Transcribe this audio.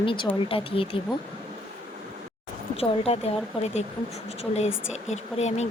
আমি জলটা দিয়ে দেব। জলটা দেওয়ার পরে দেখুন ফুট চলে এসছে। এরপরে আমি